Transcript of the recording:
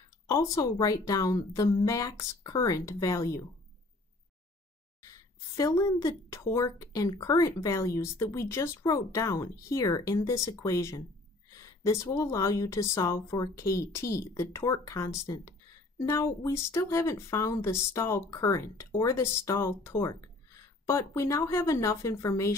Also write down the max current value. Fill in the torque and current values that we just wrote down here in this equation. This will allow you to solve for KT, the torque constant. Now, we still haven't found the stall current or the stall torque, but we now have enough information.